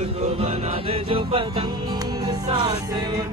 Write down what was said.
को बना दे जो पतंग सांसें।